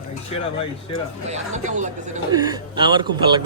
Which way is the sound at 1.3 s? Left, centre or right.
Right.